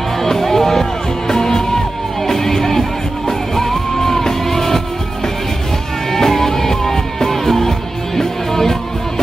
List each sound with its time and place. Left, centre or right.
0.2 s music: centre
6.1 s music: centre